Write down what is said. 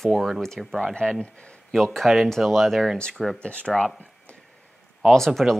Forward with your broadhead. You'll cut into the leather and screw up the strop. Also put a